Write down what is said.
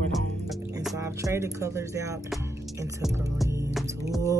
And so I've traded colors out into greens. Ooh.